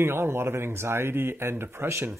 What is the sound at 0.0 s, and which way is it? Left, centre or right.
Speech, right.